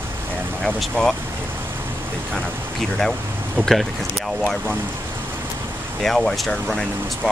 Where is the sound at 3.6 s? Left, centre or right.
Right.